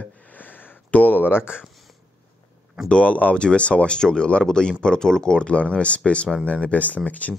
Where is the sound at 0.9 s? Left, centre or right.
Left.